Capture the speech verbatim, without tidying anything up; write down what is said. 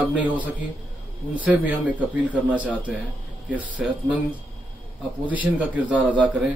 नहीं हो सकी। उनसे भी हम एक अपील करना चाहते हैं कि सेहतमंद अपोजिशन का किरदार अदा करें।